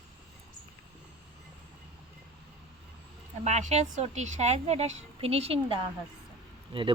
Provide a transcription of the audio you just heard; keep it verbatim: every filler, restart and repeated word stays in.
বাঁশের চটির সাহায্যে এটা ফিনিশিং দেওয়া হচ্ছে। এটা।